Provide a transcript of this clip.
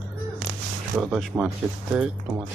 Çağdaş Market'te domates.